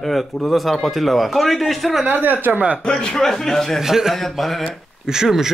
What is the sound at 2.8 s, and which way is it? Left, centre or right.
A man's voice, centre.